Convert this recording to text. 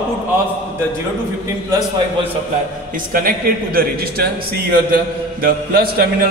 Output of the 0 to 15 plus 5 volt supply is connected to the resistor. See here the plus terminal.